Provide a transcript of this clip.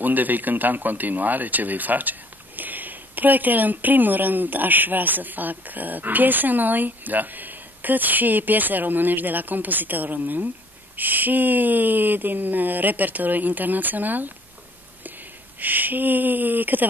Unde vei cânta în continuare? Ce vei face? Proiectele, în primul rând, aș vrea să fac piese noi, da, cât și piese românești de la compozitor român și din repertoriul internațional și câteva.